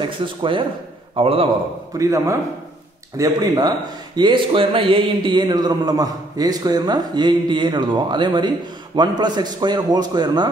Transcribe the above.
X square அவ்வளோதான் வரும். புரியுதாம்மா? அது எப்படின்னா ஏ ஸ்கொயர்னா ஏ இன்ட்டு ஏன்னு எழுதுறோம்லம்மா. ஏ ஸ்கொயர்னா ஏ இன்ட்டு ஏன்னு எழுதுவோம். அதே மாதிரி 1 plus X square whole ஸ்கொயர்னா.